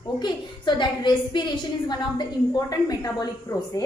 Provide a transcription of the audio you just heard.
Okay, so that respiration is one of the important metabolic process.